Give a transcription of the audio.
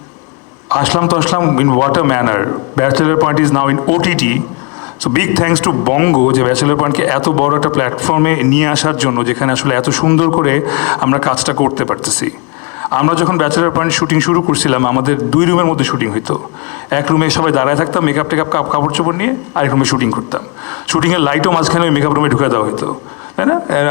আসলাম তো আসলাম, in what a manner. Bachelor Point is now in OTT. So big thanks to Bongo যে bachelor পয়েন্টকে এত বড় একটা প্ল্যাটফর্মে নিয়ে আসার জন্য, যেখানে আসলে এত সুন্দর করে আমরা কাজটা করতে পারতেছি। আমরা যখন bachelor point shooting শুরু করছিলাম, আমাদের দুই রুমের মধ্যে শুটিং হইতো। এক রুমে সবাই দাঁড়ায় থাকতাম makeup take up, কাপড় চোপড় নিয়ে, আরেক রুমে শুটিং করতাম। শুটিংয়ের লাইটও মাঝখানে ওই মেকআপ রুমে ঢুকে দেওয়া হতো, তাই না?